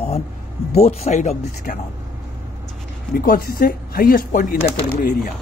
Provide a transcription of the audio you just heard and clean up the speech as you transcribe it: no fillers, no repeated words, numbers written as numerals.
On both sides of this canal, because it's a highest point in that particular area.